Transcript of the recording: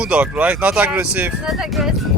Dog, right? Not aggressive. Not aggressive.